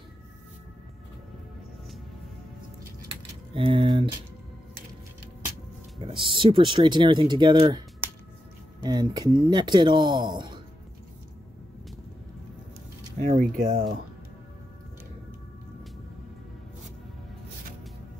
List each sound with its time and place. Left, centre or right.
3.1 s keys jangling: right
5.9 s speech: right
8.8 s speech: centre
13.2 s speech: right